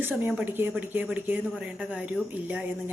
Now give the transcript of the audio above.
സമയം പഠിക്കുക പഠിക്കുക പഠിക്കുക എന്ന് പറയേണ്ട കാര്യവും ഇല്ല എന്ന്.